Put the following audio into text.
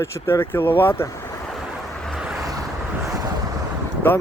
4 кВт.